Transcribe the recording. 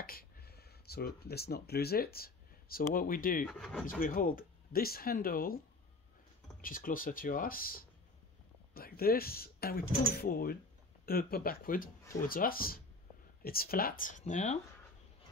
So let's not lose it. So what we do is we hold this handle, which is closer to us, like this, and we pull forward, backward towards us. It's flat now.